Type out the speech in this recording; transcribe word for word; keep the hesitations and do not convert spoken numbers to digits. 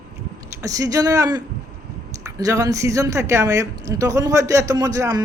সিজনের আম, যখন সিজন থাকে আমের, তখন হয়তো এত মজা আম।